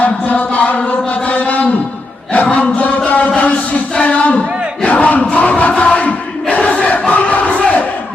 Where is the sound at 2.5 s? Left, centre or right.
Left.